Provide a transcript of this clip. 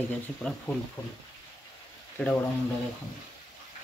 ଅଛି ପୁରା ଫୁଲ୍ ଫୁଲ୍। କେଡ଼େ ବଡ଼ ମୁଣ୍ଡ ଦେଖନ୍ତୁ।